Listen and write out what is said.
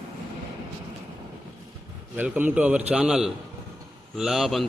Welcome to our channel law.